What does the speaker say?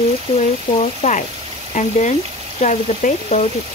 2, 3, 4, 5, and then drive the base bolt.